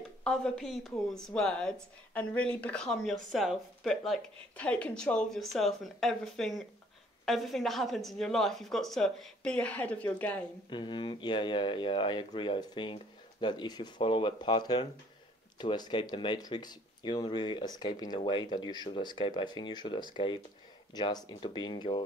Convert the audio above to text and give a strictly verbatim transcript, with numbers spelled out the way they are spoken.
Other people's words and really become yourself, but like take control of yourself and everything, everything that happens in your life. You've got to be ahead of your game. Mm-hmm. Yeah, yeah, yeah, I agree. I think that if you follow a pattern to escape the matrix, you don't really escape in the way that you should escape. I think you should escape just into being your